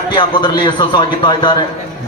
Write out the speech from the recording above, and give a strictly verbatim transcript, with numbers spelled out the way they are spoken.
ಹಾಕೋದ್ರಲ್ಲಿ ಯಶಸ್ಸಾಗಿತ್ತಾ ಇದ್ದಾರೆ.